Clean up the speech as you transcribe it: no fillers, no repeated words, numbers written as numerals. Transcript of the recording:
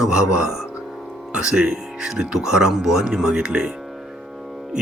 व्हावा असे श्री तुकाराम बुवांनी मागितले.